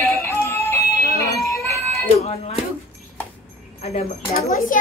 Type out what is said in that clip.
Yang online ada baru.